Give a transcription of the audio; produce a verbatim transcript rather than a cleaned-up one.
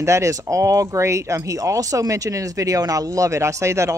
That is all great. Um, he also mentioned in his video, and I love it. I say that all.